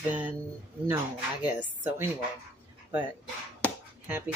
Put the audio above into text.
Been known, I guess. So anyway, but happy.